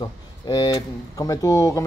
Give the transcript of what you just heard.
Come tu, come